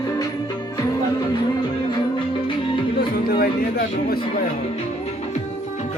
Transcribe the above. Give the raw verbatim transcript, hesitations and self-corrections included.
শুনতে পাইনি, এটা নমঃ শিবায় হয়।